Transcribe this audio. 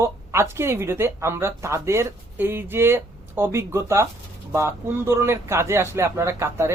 আজকের এই ভিডিওতে আমরা তাদের এই যে অভিজ্ঞতা বা কোন ধরনের কাজে আসলে আপনারা কাতারে।